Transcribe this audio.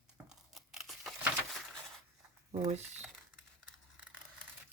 Ось.